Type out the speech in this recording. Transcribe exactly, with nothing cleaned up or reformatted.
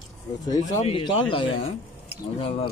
सही साहब निकाल लाए हैं। माशाअल्लाह।